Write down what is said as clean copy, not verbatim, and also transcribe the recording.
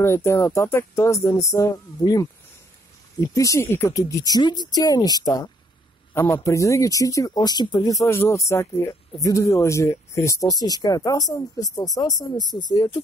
И т.н. нататък, т.е. да не се боим. И пише, и като ги чуете тия неща, ама преди да ги чуете, още преди това ще дойдат всякакви видови лъжи. Христос и ще кажат, аз съм Христос, аз съм Исус. И ето.